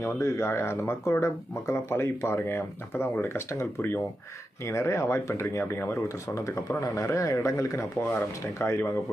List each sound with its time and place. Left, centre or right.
0.0 s speech: left